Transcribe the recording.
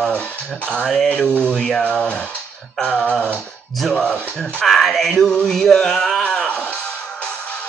Alleluia, Zoc, Alleluia.